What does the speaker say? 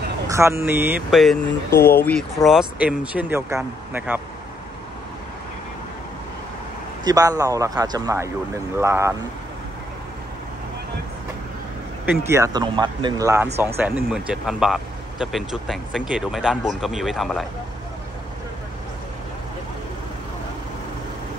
คันนี้เป็นตัว V-Cross M เช่นเดียวกันนะครับ ที่บ้านเราราคาจำหน่ายอยู่1 ล้าน เป็นเกียร์อัตโนมัติ 1,217,000 บาท จะเป็นชุดแต่งสังเกตดูไหมด้านบนก็มีไว้ทำอะไร